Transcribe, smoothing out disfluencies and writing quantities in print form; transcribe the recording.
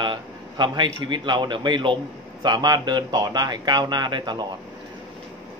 ทำให้ชีวิตเราเนี่ยไม่ล้มสามารถเดินต่อได้ก้าวหน้าได้ตลอด